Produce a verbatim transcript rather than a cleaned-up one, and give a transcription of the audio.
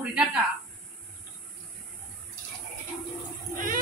কুড়ি টাকা।